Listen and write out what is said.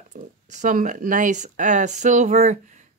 Some nice silver.